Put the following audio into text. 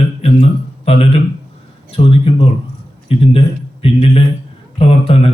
എന്ന് പലരും ചോദിക്കുമ്പോൾ ഇതിന്റെ പിന്നിലെ പ്രവർത്തനങ്ങൾ.